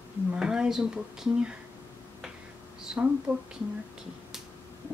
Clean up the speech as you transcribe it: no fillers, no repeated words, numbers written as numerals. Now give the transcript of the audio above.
Mais um pouquinho, só um pouquinho aqui.